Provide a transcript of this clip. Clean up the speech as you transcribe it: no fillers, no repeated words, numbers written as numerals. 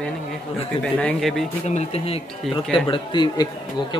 पहनेंगे, टोपी पहनाएंगे भी। ठीक है, मिलते हैं एक तड़कते भड़कती एक वो क्या।